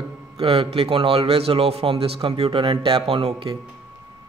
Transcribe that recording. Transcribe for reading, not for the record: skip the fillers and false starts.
Click on always allow from this computer and tap on OK.